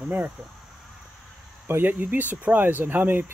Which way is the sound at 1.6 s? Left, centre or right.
Right.